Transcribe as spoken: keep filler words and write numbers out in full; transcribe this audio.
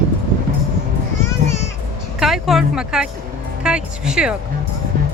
Kay, korkma, kay. Kay, hiçbir şey yok.